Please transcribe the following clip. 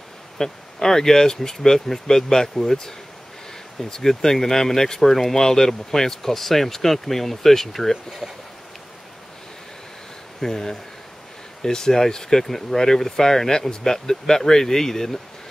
All right, guys, Mr. Budd, Mr. Budd's Backwoods. And it's a good thing that I'm an expert on wild edible plants because Sam skunked me on the fishing trip. Yeah. This is how he's cooking it right over the fire, and that one's about ready to eat, isn't it?